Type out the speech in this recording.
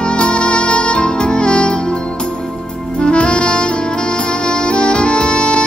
(no speech)